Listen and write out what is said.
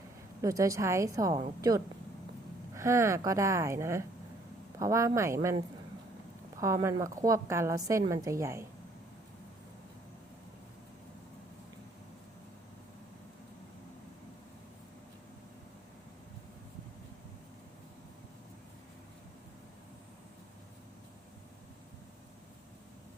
หรือจะใช้ 2.5 ก็ได้นะ เพราะว่าไหมมัน พอมันมาควบกันแล้วเส้นมันจะใหญ่